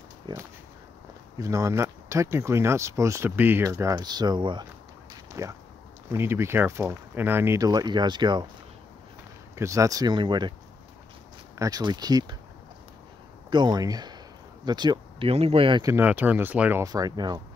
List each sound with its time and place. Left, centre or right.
0.3 s speech: centre
9.6 s speech: centre
11.5 s speech: centre
13.5 s speech: centre